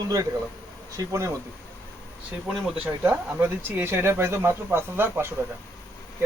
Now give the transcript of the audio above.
সুন্দর একটা কালার, শিপনের মধ্যে শাড়িটা আমরা দিচ্ছি। এই শাড়িটার প্রাইস মাত্র 5500 টাকা।